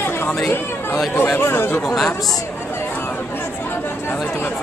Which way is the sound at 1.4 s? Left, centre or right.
Left.